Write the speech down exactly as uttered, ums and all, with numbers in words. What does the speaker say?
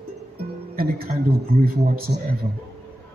Any kind of grief whatsoever.